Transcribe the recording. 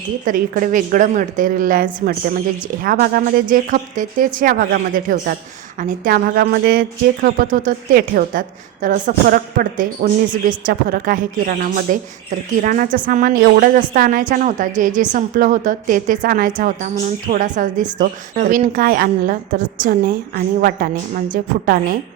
तर इकडे वेगळं मिळते, रिलायन्स मिळते. म्हणजे ह्या भागामध्ये जे खपते तेच ह्या भागामध्ये ठेवतात आणि त्या भागामध्ये जे खपत होतं ते ठेवतात. तर असं फरक पडते, 19-20चा फरक आहे किराणामध्ये. तर किराणाचं सामान एवढं जास्त आणायचा नव्हता, जे जे संपलं होतं ते तेच आणायचा होता, म्हणून थोडासाच दिसतो. नवीन काय आणलं तर चणे आणि वाटाणे, म्हणजे फुटाणे.